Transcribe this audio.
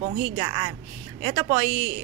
Pong higaan. Ito po ay